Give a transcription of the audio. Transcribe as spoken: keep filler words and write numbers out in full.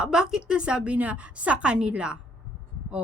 Bakit nasabi na sa kanila?